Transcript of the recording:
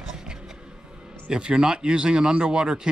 If you're not using an underwater